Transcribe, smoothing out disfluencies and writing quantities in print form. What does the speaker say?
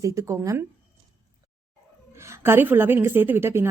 சேர்த்துக்கோங்க. கறி ஃபுல்லாகவே நீங்கள் சேர்த்து விட்ட பின்னாடி.